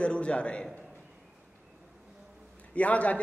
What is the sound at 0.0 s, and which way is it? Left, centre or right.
Speech, left.